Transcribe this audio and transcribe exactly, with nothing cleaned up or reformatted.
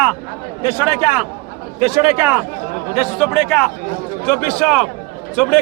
দেড়শো টাকা, দেড়শো টাকা, দেড়শো চব্বিশ টাকা, চব্বিশশো চব্বিশ।